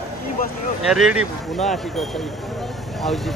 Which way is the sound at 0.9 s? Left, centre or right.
Centre.